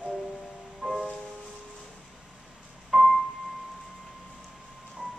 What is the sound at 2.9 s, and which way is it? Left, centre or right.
Keyboard, centre.